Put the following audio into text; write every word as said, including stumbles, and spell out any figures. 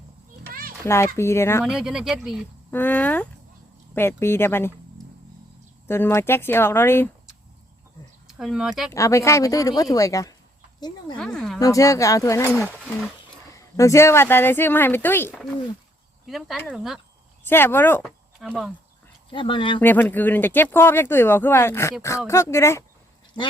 หลายปีเลยเนาะ หมอนิวจนได้เจ็ดปี อ๋อแปดปีเดียวบัดนี้จนหมอแจ็คสิออกแล้วดิ คนหมอแจ็ค เอาไปใกล้ไปตุ้ยดูก็ถ้วยกะ กินตรงไหน น้องเชื่อก็เอาถ้วยนั่นค่ะอืมน้องเชื่อว่าแต่ได้ซื้อมาให้ไปตุ้ย กินน้ำกันนะลูกเนาะ แซ่บบ่ลูก เอาบอง แล้วบ่นาง เนี่ยเพิ่นกลืนจะเจ็บคอจักตุ้ยบอกคือว่า เจ็บคอ คึกอยู่เด้